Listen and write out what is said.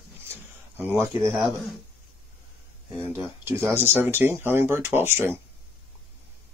I'm lucky to have it. And 2017 Hummingbird 12-string.